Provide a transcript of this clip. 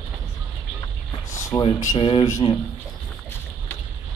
Svoje čežnje.